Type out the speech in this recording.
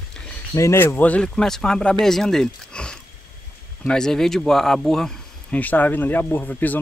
Meio nervoso, ele começa com uma brabezinha dele. Mas aí veio de boa. A burra, a gente tava vindo ali, a burra foi pisou.